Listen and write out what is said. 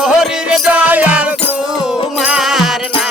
হরির দয়াল তোমার।